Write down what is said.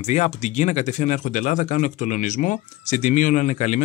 Από την Κίνα κατευθείαν έρχονται Ελλάδα, κάνουν εκτελωνισμό, στην τιμή όλα είναι καλυμμένα.